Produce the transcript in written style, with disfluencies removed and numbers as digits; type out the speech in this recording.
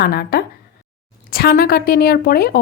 ছানা কাটিয়ে নেওয়ার পরে।